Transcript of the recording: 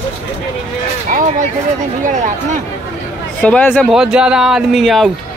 हाँ भाई, सुबह से भीड़ जात ना। सुबह से बहुत ज्यादा आदमी आउत।